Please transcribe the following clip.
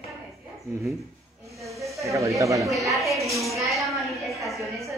Entonces, pero miren, fue la ternura de las manifestaciones.